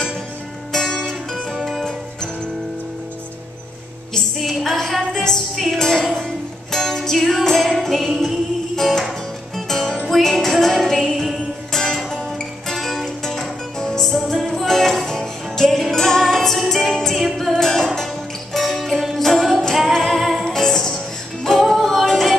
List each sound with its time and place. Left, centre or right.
0.7 s music: centre
1.3 s music: centre
4.4 s a sound: centre
5.1 s music: centre
14.1 s music: centre
17.1 s music: centre
17.5 s music: centre
18.5 s music: centre
19.9 s singing: centre
20.3 s music: centre